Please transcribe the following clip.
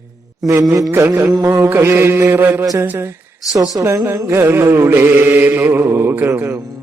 നിൻ കണ്ണുകൾ നിറച്ച സ്വപ്നങ്ങളുടെ ലോകം.